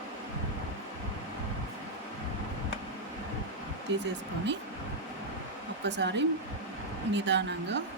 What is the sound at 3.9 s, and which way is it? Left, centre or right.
Speech, right.